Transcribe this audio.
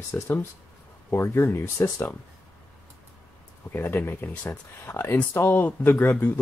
Systems or your new system. Okay, that didn't make any sense. Install the Grub.